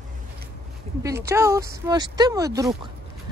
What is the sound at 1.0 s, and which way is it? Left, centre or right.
Speech, centre.